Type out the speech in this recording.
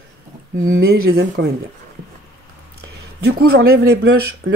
Mais je les aime quand même bien. Du coup, j'enlève les blushs.